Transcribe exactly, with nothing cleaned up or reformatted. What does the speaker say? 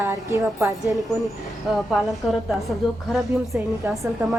किंवा पाच जणी कोणी अ, पालन करत असेल, जो खरा भीमसैनिक असेल तर.